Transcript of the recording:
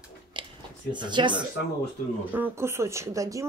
Света, сейчас самый острый нож. Кусочек дадим.